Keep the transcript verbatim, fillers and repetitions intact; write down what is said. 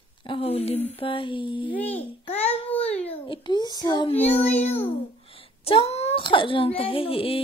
A ho lim pa hi. Ipi samu. Chang kha rang ka he hi.